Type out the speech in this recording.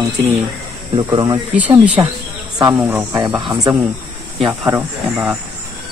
Chini lukurokno kisa misa chamung rok eba hamjakmung yapharo eba.